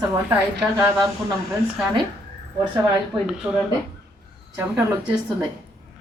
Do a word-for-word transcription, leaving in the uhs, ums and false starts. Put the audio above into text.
వంట అయిద్దా కాదా అనుకున్నాం ఫ్రెండ్స్, కానీ వర్షం ఆగిపోయింది చూడండి, చెమటలు వచ్చేస్తున్నాయి.